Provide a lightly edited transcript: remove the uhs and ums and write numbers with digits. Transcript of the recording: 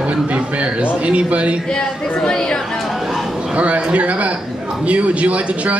Wouldn't be fair. Is anybody? Yeah, pick someone you don't know. All right, here, how about you? Would you like to try?